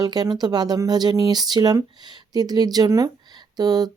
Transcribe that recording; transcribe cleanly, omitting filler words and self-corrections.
কেন, তো বাদাম ভাজা নিয়ে এসেছিলাম তিতলির জন্য। তো।